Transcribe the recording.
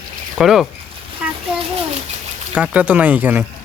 করো। কাঁকড়া তো নাই এখানে।